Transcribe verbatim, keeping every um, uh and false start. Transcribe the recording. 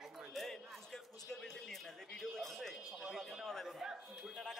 এই পুষ্কের পুষ্কের বিল্ডিং নিয়ে না, যে ভিডিও করতেছে বিল্ডিং নেওয়া যাবে না, উল্টা টাকা।